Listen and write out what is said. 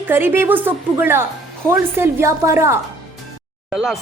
ಕರಿಬೇವು ಸೊಪ್ಪುಗಳ ಹೋಲ್ಸೇಲ್ ವ್ಯಾಪಾರ. ಎಲ್ಲ.